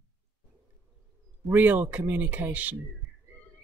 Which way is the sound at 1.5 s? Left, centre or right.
Right.